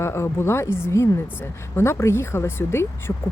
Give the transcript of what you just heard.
Була із Вінниці. Вона приїхала сюди, щоб